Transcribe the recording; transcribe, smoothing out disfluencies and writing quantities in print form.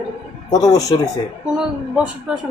কত বছর হয়েছে? কোনো বছর টছর।